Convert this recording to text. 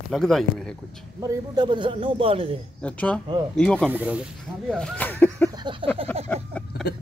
لڳدا ایویں ہے کجھ۔ مری ٻڈھا بندہ، نو ٻال نے۔ اچھا، ہاں۔ ایہو کم کرے۔ ہاں بھیا۔